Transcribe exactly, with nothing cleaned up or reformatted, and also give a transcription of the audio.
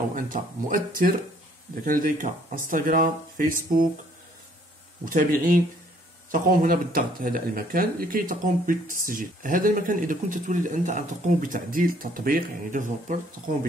أو أنت مؤثر، إذا كان لديك انستغرام، فيسبوك، متابعين، تقوم هنا بالضغط هذا المكان لكي تقوم بالتسجيل. هذا المكان إذا كنت تريد أنت أن تقوم بتعديل تطبيق، يعني developer، تقوم.